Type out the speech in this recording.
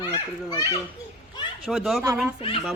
রাত্রেবেলা। তো সবাই দোয়া করবেন।